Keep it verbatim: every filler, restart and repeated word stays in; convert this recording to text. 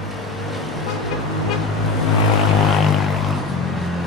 (no speech)